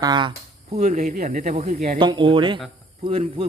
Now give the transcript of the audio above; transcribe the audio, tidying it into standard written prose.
ตา ผู้อื่นก็เฮ็ดคือกันเด้แต่บ่คือแกเด้ ต้องโอเด้ ผู้อื่น